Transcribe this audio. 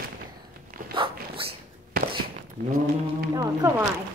No, no, no, no. Oh, come on.